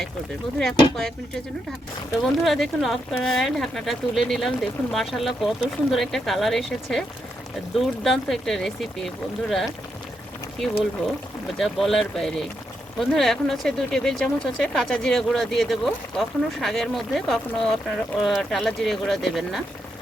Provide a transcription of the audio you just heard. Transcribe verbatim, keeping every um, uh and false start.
করবেন। বন্ধুরা, এখন কয়েক মিনিটের জন্য ঢাক। তো বন্ধুরা দেখুন, অফ ক্যামেরায় ঢাকনাটা তুলে নিলাম। দেখুন মাশাআল্লাহ কত সুন্দর একটা কালার এসেছে, দুর্দান্ত একটা রেসিপি বন্ধুরা, কি বলবো যা বলার বাইরে। বন্ধুরা এখন হচ্ছে দুই টেবিল চামচ হচ্ছে কাঁচা জিরে গুঁড়া দিয়ে দেবো। কখনো শাকের মধ্যে, কখনো আপনার টালা জিরে গুঁড়া দেবেন না।